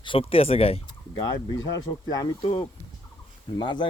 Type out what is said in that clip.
শক্তি আছে গায়ে। গায়ে বিশাল শক্তি। আমি তো মাজা।